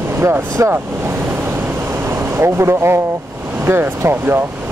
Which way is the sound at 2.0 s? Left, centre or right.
Right.